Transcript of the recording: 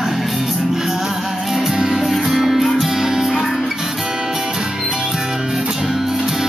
And high.